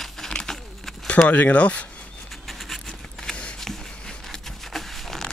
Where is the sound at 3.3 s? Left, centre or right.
Centre.